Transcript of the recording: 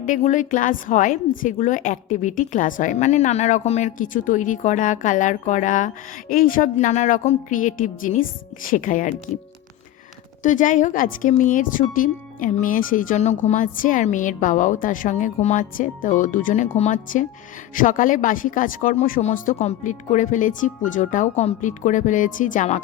যেগুলোই class হয় সেগুলো activity class হয়, মানে নানা রকমের কিছু তৈরি করা, কালার করা, এই সব নানা রকম ক্রিয়েটিভ জিনিস শেখায় আর কি। তো যাই হোক, আজকে মেয়ের ছুটি, মেয়ে সেই জন্য ঘুমাচ্ছে আর মেয়ের বাবাও তার সঙ্গে ঘুমাচ্ছে, তো দুজনে ঘুমাচ্ছে। সকালে বাসি কাজকর্ম সমস্ত কমপ্লিট করে ফেলেছি, পুজোটাও কমপ্লিট করে ফেলেছি, জামা।